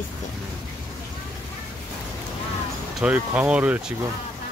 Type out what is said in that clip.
있어. 저희 광어를 지금.